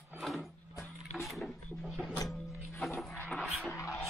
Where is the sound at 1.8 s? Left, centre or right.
Centre.